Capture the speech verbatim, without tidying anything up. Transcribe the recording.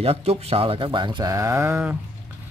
Rất chút sợ là các bạn sẽ.